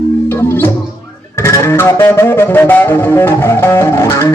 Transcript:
(no speech)